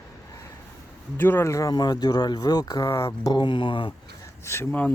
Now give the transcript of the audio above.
Дюраль рама, дюраль вилка, бум, Shimano.